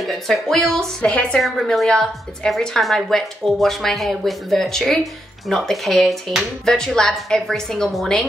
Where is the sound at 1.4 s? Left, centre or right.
Centre.